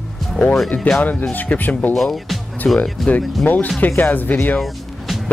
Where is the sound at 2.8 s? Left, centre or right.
Left.